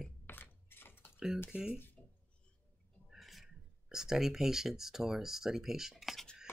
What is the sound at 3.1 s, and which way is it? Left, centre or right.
Speech, centre.